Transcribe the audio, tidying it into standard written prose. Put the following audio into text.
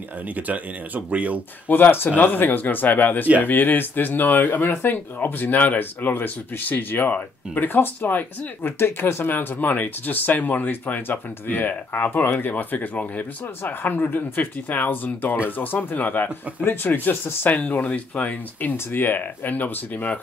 And you could tell, you know, it's all real. Well, that's another thing I was going to say about this movie. It is, there's no, I mean, I think obviously nowadays a lot of this would be CGI, but it costs like, isn't it ridiculous amount of money to just send one of these planes up into the air? I'm probably going to get my figures wrong here, but it's like $150,000 or something like that, literally just to send one of these planes into the air. And obviously the American